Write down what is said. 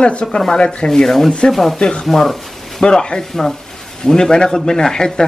معلقه سكر، معلقه خميره، ونسيبها تخمر براحتنا ونبقى ناخد منها حتة.